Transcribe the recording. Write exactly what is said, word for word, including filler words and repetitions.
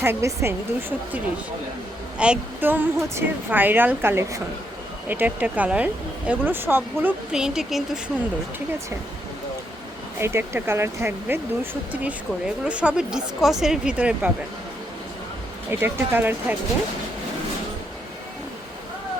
থাকবে সেম দুশো তিরিশ, একদম হচ্ছে ভাইরাল কালেকশন। এটা একটা কালার, এগুলো সবগুলো প্রিন্টে কিন্তু সুন্দর, ঠিক আছে। এটা একটা কালার থাকবে দুশো তিরিশ করে। এগুলো সবই ডিসকসের ভিতরে পাবেন। এটা একটা কালার থাকবে।